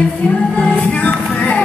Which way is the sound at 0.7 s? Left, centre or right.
Left.